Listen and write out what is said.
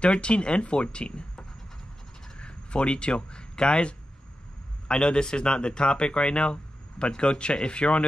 13 and 14. 42. Guys, I know this is not the topic right now, but go check. If you're on